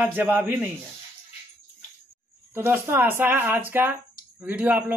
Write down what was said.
जवाब ही नहीं है। तो दोस्तों आशा है आज का वीडियो आप लोग।